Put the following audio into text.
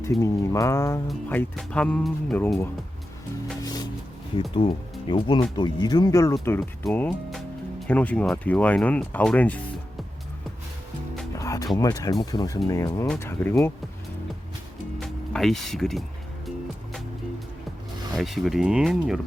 미니마, 화이트 팜 요런 거. 이게 또 요분은 또 이름별로 또 이렇게 또 해놓으신 것 같아요. 요 아이는 아우렌시스. 아, 정말 잘 묵혀 놓으셨네요. 자, 그리고 아이시 그린, 아이시 그린.